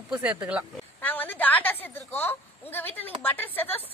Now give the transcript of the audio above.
உப்பு சேர்த்துக்கலாம். நாங்க வந்து டால்டா சேர்த்துருக்கோம். உங்க வீட்டுல நீங்க பட்டர் சேர்த்தா.